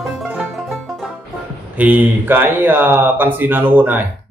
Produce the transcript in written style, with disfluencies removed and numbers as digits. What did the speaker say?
Thì cái canxi nano này.